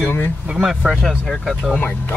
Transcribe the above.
Feel me? Look at my fresh ass haircut though. Oh my god.